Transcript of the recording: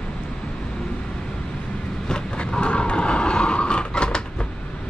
(no speech)